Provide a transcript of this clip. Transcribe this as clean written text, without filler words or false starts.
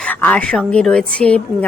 আর সঙ্গে রয়েছে।